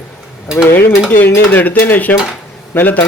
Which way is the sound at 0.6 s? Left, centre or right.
Left.